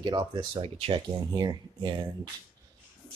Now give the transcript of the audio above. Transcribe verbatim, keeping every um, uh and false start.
Get off this so I could check in here and.